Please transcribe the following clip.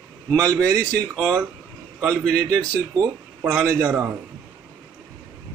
Mulberry silk और cultivated silk को पढ़ाने जा रहा हूँ।